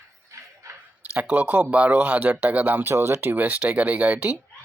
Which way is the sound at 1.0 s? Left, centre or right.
Right.